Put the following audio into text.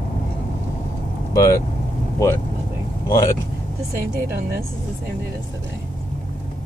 But what? Nothing. What? The same date on this is the same date as today.